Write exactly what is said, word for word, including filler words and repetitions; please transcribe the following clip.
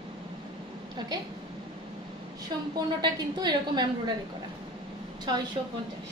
ওকে, সম্পূর্ণটা কিন্তু এরকম এমব্রয়ডারি করা, ছয়শো পঞ্চাশ।